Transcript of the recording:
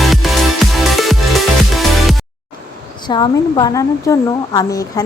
Chowmein বানানোর জন্য আমি এখানে।